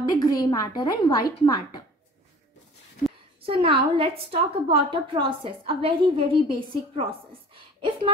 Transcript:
The gray matter and white matter. So now let's talk about a process, a very, very basic process. If my